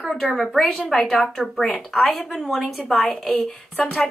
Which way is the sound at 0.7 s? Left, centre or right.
Centre.